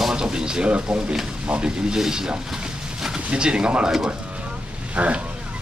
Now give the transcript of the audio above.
感觉足面熟，讲面嘛袂记你这是啥人？你之前敢捌来过？嘿。